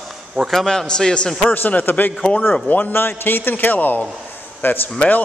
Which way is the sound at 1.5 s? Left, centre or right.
Left.